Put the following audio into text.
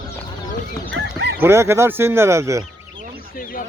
Buraya kadar senin herhalde.